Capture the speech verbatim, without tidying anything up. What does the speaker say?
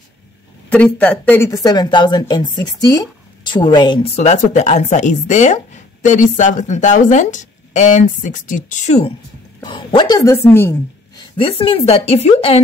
thirty-seven thousand and sixty-two rand. So that's what the answer is there, thirty-seven thousand and sixty-two. What does this mean? This means that if you earn